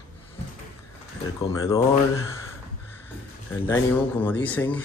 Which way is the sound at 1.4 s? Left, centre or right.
Centre.